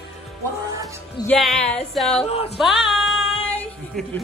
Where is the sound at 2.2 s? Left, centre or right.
Left.